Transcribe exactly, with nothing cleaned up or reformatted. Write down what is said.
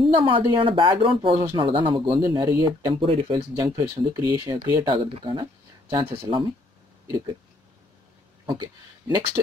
இந்த மாதிரியான பேக்ரவுண்ட் ப்ராசஸ்னால தான் நமக்கு வந்து நிறைய temporary files, junk files வந்து கிரியேஷன் கிரியேட் ஆகிறதுக்கான சான்சஸ் எல்லாமே இருக்குது. Okay, next.